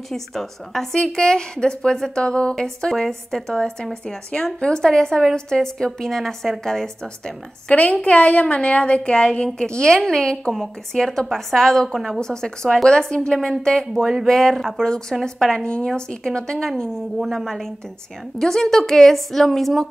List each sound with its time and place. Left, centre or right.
0.1 s a woman's voice: centre
0.9 s a woman's voice: centre
7.9 s a woman's voice: left
10.5 s a woman's voice: centre
12.6 s a woman's voice: centre
12.9 s a woman's voice: centre
14.5 s a woman's voice: centre
14.8 s a woman's voice: centre